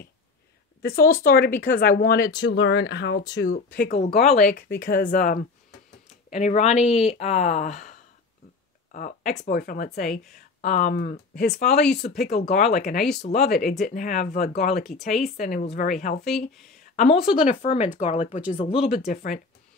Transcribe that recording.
This all started because I wanted to learn how to pickle garlic because an Irani ex-boyfriend, let's say, his father used to pickle garlic and I used to love it. It didn't have a garlicky taste and it was very healthy. I'm also going to ferment garlic, which is a little bit different.